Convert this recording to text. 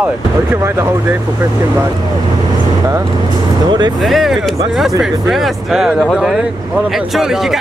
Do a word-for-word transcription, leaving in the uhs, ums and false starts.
Oh, you can ride the whole day for fifteen bucks. Huh? The whole day? Damn, fifteen bucks that's pretty fast. Yeah, the whole day? All of And truly, you got.